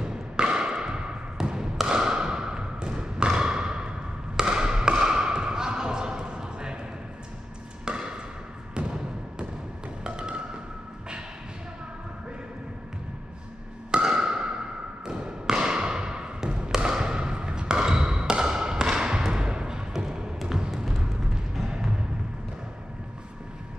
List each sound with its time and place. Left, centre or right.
0.0 s a sound: right
7.8 s chop: right
8.7 s thump: right
10.0 s music: right
13.9 s a sound: right
15.0 s thump: centre
20.0 s music: centre